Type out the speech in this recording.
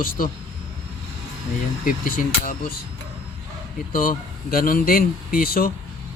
To. Ayan, 50 centavos. Ito, ganun din, piso.